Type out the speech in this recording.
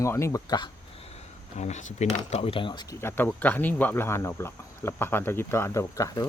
Tengok ni bekah. Ha, nah, Supi nok tok wi tengok sikik. Kato bekah ni buak belah mano pulok. Lepah pado kito ado bekah tu.